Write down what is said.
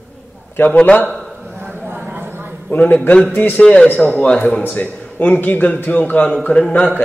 क्या बोला उन्होंने? गलती से ऐसा हुआ है उनसे, उनकी गलतियों का अनुकरण ना करें।